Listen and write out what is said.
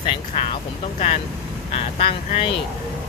แสงขาวผมต้องการ ตั้งให้